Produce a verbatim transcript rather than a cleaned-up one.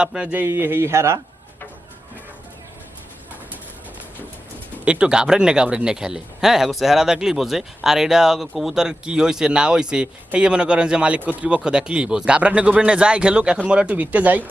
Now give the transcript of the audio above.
আপনার যে এই হেরা একটু ঘাবড়েন না ঘাবড়েন না খেলে, হ্যাঁ হ্যাঁ চেহারা দেখলেই বোঝে। আর এটা কবুতরের কি হয়েছে না হয়েছে এই মনে করেন যে মালিক কর্তৃপক্ষ দেখলেই বোঝে। ঘাবড়ান না ঘাবড়েন না যাই খেলুক, এখন মোরা একটু ভিত্তে যাই।